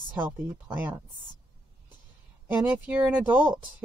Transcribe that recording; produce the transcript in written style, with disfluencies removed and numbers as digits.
healthy plants. And if you're an adult